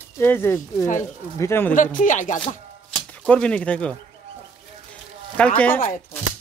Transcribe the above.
এই যে ভিতরের মধ্যে করবি নাকি থাকো কালকে।